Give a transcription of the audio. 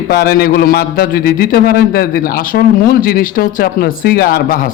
পারেন, এগুলো মাদ্দা যদি দিতে পারেন দিন। আসল মূল জিনিসটা হচ্ছে আপনার সিগা আর বাহাস।